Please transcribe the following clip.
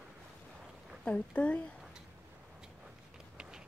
Tự tưới.